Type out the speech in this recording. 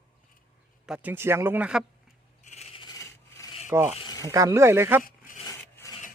ตัดเฉียงๆลงนะครับ ก็ทำการเลื่อยเลยครับ